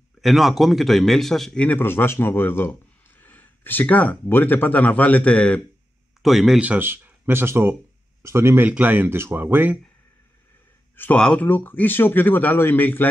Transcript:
Ενώ ακόμη και το email σας είναι προσβάσιμο από εδώ. Φυσικά μπορείτε πάντα να βάλετε το email σας μέσα στον email client της Huawei, στο Outlook ή σε οποιοδήποτε άλλο email client.